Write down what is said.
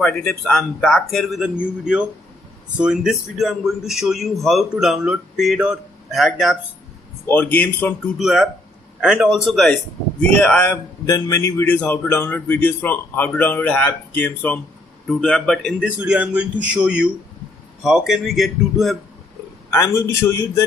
IT Tips. I'm back here with a new video. So in this video I'm going to show you how to download paid or hacked apps or games from TutuApp. And also guys, I have done many videos how to download videos from how to download app games from TutuApp, but in this video I'm going to show you how can we get TutuApp. I'm going to show you the